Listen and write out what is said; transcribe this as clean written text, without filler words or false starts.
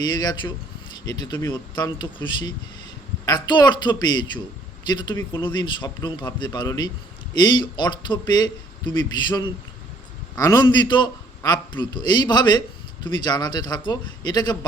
পেয়ে গেছো, এতে তুমি অত্যন্ত খুশি। এত অর্থ পেয়েছো যেটা তুমি কোনোদিন স্বপ্নেও ভাবতে পারোনি। এই অর্থ পেয়ে তুমি ভীষণ আনন্দিত, আপ্লুত। এইভাবে তুমি জানাতে থাকো এটাকে।